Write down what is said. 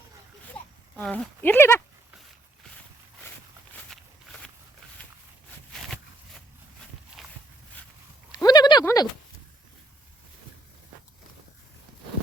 ಹಾಂ, ಇರಲಿ ಬಾ. ಮುಂದೆ ಮುಂದೆ ಹೋಗು, ಮುಂದೆ ಹೋಗು.